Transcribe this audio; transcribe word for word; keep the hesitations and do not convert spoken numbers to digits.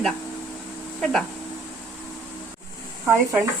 ഇടാം കേട്ടോ. Hi friends.